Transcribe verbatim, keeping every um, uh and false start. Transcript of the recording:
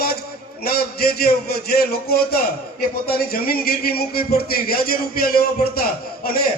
ના જે જે જે લોકો હતા એ પોતાની જમીન ગીરવી મૂકવી પડતી, વ્યાજે રૂપિયા લેવા પડતા અને.